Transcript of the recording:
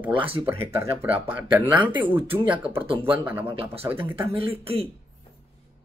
Populasi per hektarnya berapa, dan nanti ujungnya ke pertumbuhan tanaman kelapa sawit yang kita miliki.